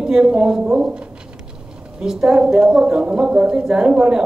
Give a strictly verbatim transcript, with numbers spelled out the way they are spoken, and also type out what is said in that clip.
वित्तीय पहुँचको विस्तार व्यापक ढङ्गमा गर्दै जानुपर्ने।